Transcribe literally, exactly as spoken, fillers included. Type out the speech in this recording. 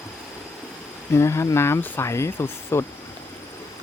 นี่นะฮะน้ำใสสุดๆ